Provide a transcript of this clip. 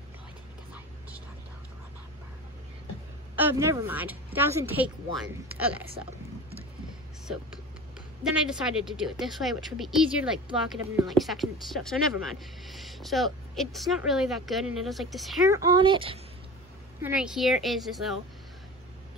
No, I didn't, because I started to remember. Never mind. That was in take one. Okay, so then I decided to do it this way, which would be easier to like block it up in like sections and stuff. So never mind. So it's not really that good, and it has like this hair on it. And right here is this little